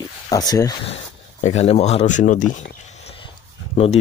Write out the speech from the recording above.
আছে এখানে মহারশি নদী।